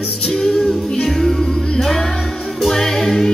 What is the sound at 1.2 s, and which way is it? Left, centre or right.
Music, centre.